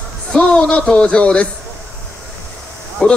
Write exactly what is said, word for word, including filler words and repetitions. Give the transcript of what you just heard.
ソウの登場です。今年。